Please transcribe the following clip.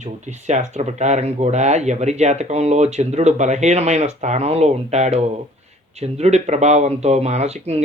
జ్యోతిష్శాస్త్ర ప్రకారం కూడా ఎవరి జాతకంలో చంద్రుడు బలహీనమైన స్థానంలో ఉంటాడో చంద్రుడి ప్రభావంతో మానసికంగా.